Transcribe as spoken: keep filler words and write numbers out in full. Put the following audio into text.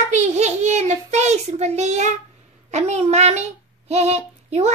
Be hitting you in the face, Malia. I mean, Mommy. You.